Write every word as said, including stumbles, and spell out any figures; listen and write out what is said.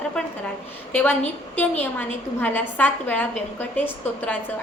अर्पण कराल तेव्हा नित्य नियमाने तुम्हाला सात वेळा व्यंकटेश स्तोत्राचं.